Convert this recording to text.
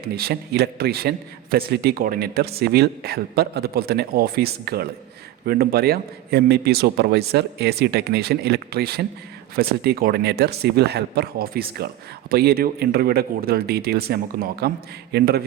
Technician, electrician, facility coordinator, civil helper, അതുപോലെ തന്നെ office girl. വീണ്ടും പറയാം, MEP supervisor, AC technician, electrician, facility coordinator, civil helper, office girl. അപ്പോൾ ഈ ഒരു ഇന്റർവ്യൂയുടെ കൂടുതൽ ഡീറ്റെയിൽസ് നമുക്ക് നോക്കാം. ഇന്റർവ്യൂ.